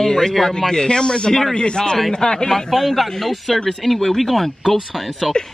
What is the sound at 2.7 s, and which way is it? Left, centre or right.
Speech, centre.